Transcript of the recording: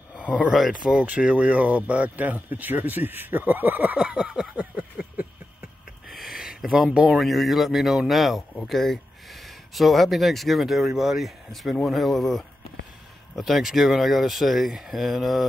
All right, folks, here we are back down the Jersey Shore. If I'm boring you, you let me know now, okay? So happy Thanksgiving to everybody. It's been one hell of a Thanksgiving, I gotta say. And